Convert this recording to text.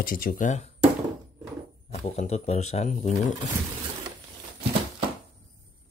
Uji juga. Aku kentut barusan bunyi.